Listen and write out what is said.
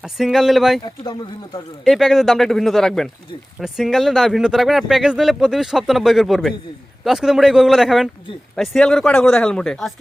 আর single নিলে ভাই একটু দামের ভিন্নতা আসবে ভাই। এই প্যাকেজের দামটা একটু ভিন্নতা রাখবেন। জি। মানে সিঙ্গেল নিলে দাম ভিন্নতা রাখবেন, আর প্যাকেজ নিলে প্রতি পিস 97 করে পড়বে। জি জি জি। তো আজকে তো মোটে এই গরুগুলো দেখাবেন। জি। ভাই, সিরিয়াল করে কয়টা করে দেখালেন মোটে? আজকে।